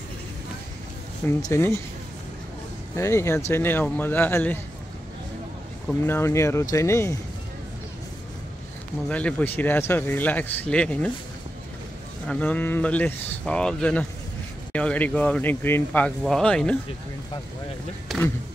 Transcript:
हुन्छ नि है। यहाँ चाहिँ नि अब मजाले घुम्न आउनेहरू चाहिँ नि मजाले बसिरहेछ रिल्याक्सले होइन, आनन्दले सबजना। अगाडि गयो भने ग्रिन पार्क भयो होइन। ग्रिन पार्क भयो अहिले।